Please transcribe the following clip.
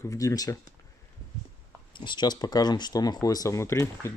В ГИМСе. Сейчас покажем, что находится внутри.